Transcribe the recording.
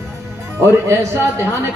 और ऐसा ध्यान।